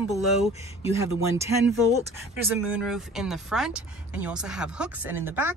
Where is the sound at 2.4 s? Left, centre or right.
Centre.